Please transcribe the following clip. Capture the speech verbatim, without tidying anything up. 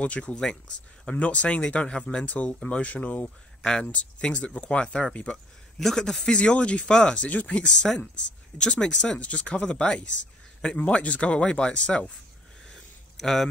Links. I'm not saying they don't have mental, emotional, and things that require therapy, but look at the physiology first. It just makes sense. It just makes sense. Just cover the base, and it might just go away by itself. Um,